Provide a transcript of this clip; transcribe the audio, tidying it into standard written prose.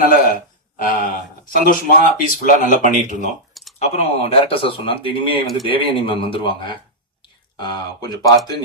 நல்லா சந்தோஷமா பீஸ்ஃபுல்லா நல்லா பண்ணிட்டு இருந்தோம். அப்புறம் டேரக்டர் சார் சொன்னார், இனிமே வந்து தேவயானி மேம் வந்துருவாங்க, கொஞ்சம் பார்த்து.